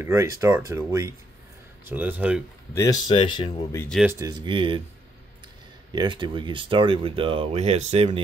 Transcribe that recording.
A great start to the week. So let's hope this session will be just as good. Yesterday we get started with, we had 70.